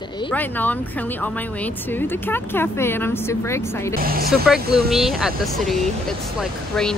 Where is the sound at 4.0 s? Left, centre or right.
Right.